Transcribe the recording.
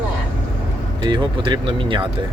І його потрібно міняти.